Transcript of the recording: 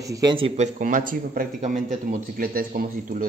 Exigencia y pues con más chispa prácticamente a tu motocicleta es como si tú lo